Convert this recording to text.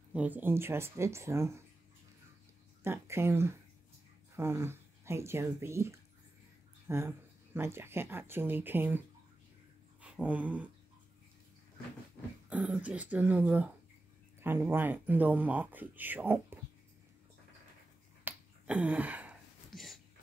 Who's interested, so that came from HMV. My jacket actually came from just another kind of random market shop. Just